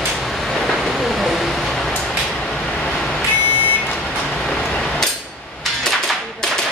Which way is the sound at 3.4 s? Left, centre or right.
Left.